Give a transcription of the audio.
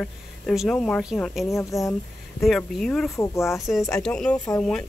There's no marking on any of them. They are beautiful glasses. I don't know if I want